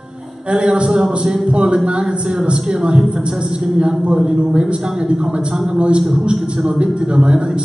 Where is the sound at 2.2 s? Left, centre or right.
Right.